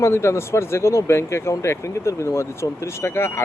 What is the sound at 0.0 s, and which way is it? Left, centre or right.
Speech, left.